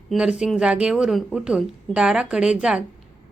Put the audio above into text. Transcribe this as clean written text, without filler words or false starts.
नरसिंग जागेवरून उठून दाराकडे जात.